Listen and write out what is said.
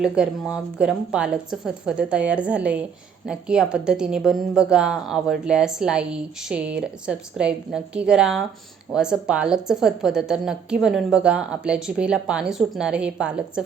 गरमागरम पालकचं फतफतं तयार झालं आहे. नक्की या पद्धतीने बनवून बघा. आवडल्यास like, share, subscribe नक्की करा. व असं पालकचं फतफतं तर नक्की बनवून बघा. आपल्या जिभेला पाणी सुटणार हे पालकचं.